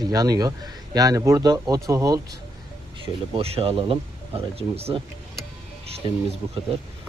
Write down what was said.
Yanıyor. Yani burada auto hold, şöyle boşa alalım aracımızı. İşlemimiz bu kadar.